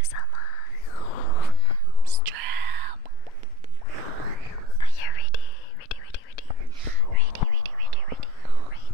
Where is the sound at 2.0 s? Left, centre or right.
Right.